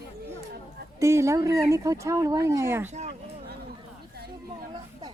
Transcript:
ตีแล้วเรือนี่เขาเช่าหรือว่ายังไงอะ เช่าชั่วโมงละ